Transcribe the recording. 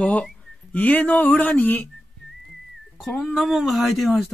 家の裏に、こんなもんが生えてました。